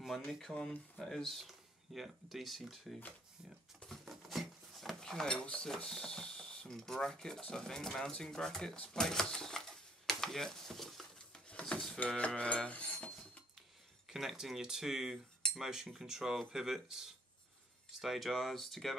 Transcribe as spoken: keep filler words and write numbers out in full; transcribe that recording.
My Nikon, that is. Yeah, D C two, yeah. Okay, what's this? Some brackets, I think, mounting brackets, plates. Yeah. This is for uh, connecting your two motion control pivots, stage R's together.